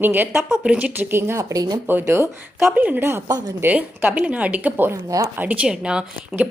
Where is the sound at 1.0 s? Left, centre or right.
Right.